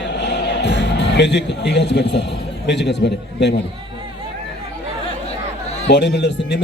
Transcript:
Music ಈಗ ಹಚ್ಚಬೇಡಿ sir, music ಹಚ್ಚಬೇಡಿ ದಯಮಾಡಿ. Body builders ನಿಮ್ಮ.